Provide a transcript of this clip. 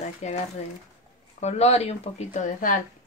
Para que agarre color y un poquito de sal.